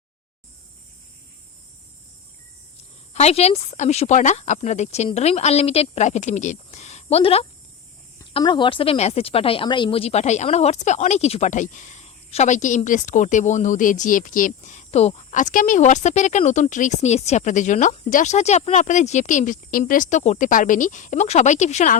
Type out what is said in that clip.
Hi friends, আমি সুপর্ণা, আপনারা দেখছেন dream unlimited private limited. বন্ধুরা, আমরা হোয়াটসঅ্যাপে মেসেজ পাঠাই, আমরা ইমোজি পাঠাই, আমরা হোয়াটসঅ্যাপে অনেক কিছু পাঠাই সবাইকে ইমপ্রেস করতে, বন্ধুদের, জিএফকে। তো আজকে আমি হোয়াটসঅ্যাপের একটা নতুন ট্রিক্স নিয়ে এসেছি আপনাদের জন্য, যার সাহায্যে আপনারা আপনাদের জিএফকে ইমপ্রেস তো করতে পারবেনই এবং সবাইকে ভীষণ।